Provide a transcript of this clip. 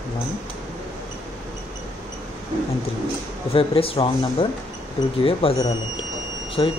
1 and 3. If I press wrong number, it will give a buzzer alert. So it